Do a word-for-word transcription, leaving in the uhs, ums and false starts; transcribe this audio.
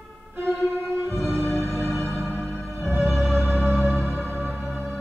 (no speech)